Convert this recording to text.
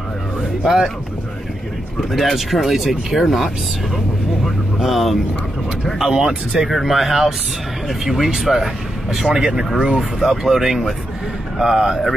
But my dad's currently taking care of Knox. I want to take her to my house in a few weeks, but I just want to get in a groove with uploading, with everything.